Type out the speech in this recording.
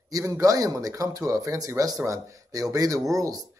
Even Goyim, when they come to a fancy restaurant, they obey the rules.